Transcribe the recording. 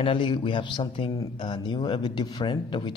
Finally, we have something new, a bit different, which